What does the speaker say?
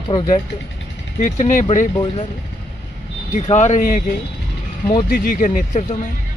Project, इतने बड़े boiler दिखा रहे हैं कि मोदी जी के नेतृत्व में।